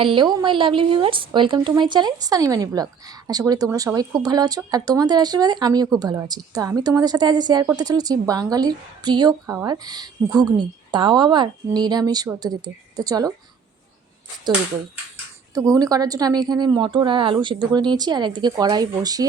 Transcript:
Hello my lovely viewers, welcome to my channel Sunny Money blog. আশা করি তোমরা সবাই খুব ভালো আছো আর তোমাদের আশীর্বাদে আমিও খুব ভালো আছি। তো আমি তোমাদের সাথে আজ শেয়ার করতে চলেছি বাঙালির প্রিয় খাবার ঘুগনি, তাও আবার নিরামিষ পদ্ধতিতে। তো চলো তৈরি করি। তো ঘুগনি করার জন্য আমি এখানে মটর আর আলু সিদ্ধ করে নিয়েছি, আর একদিকে কড়াই বসিয়ে।